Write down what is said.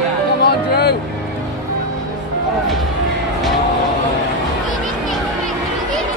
Come on, Drew.